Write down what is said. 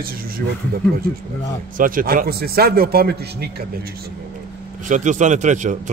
Nećeš u životu da prođeš, brate. Sad će Ako se sad ne opametiš, nikad nećeš, sine. Šta ti ostane treća?